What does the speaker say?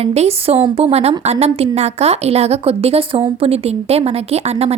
అండి సోంపు. మనం అన్నం తిన్నాక ఇలాగ కొద్దిగా సోంపుని తింటే మనకి అన్నం.